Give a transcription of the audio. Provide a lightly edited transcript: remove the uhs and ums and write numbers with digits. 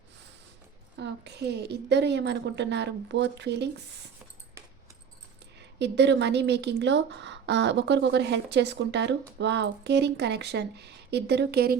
Okay, ఇద్దరు ఏమనుకుంటున్నారు? Both feelings. ఇద్దరు మనీ మేకింగ్లో ఒకరికొకరు హెల్ప్ చేసుకుంటారు. Wow, caring connection. ఇద్దరు కేరింగ్.